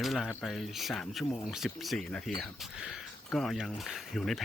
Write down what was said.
เวลาไป 3 ชั่วโมง 14 นาทีครับ ก็ยังอยู่ในแผ